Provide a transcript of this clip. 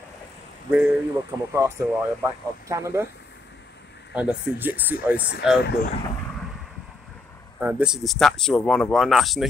Where you will come across the Royal Bank of Canada and the Fujitsu ICL building. And this is the statue of one of our national